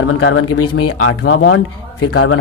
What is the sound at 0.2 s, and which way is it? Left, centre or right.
A man's voice, left.